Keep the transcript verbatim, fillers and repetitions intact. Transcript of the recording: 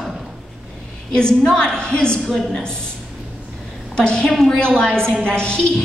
Is not his goodness, but him realizing that he